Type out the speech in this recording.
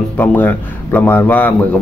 ประมาณว่าเหมือนกับ